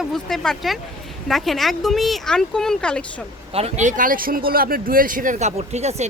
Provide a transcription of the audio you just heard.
বুঝতে পারছেন, দেখেন একদমই আনকমন কালেকশন। কারণ এই কালেকশনগুলো আপনি ডুয়েল শেডের কাপড়, ঠিক আছে?